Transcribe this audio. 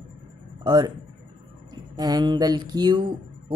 और angle QOQ।